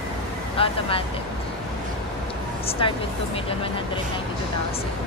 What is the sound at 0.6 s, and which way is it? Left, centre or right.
Speech, centre.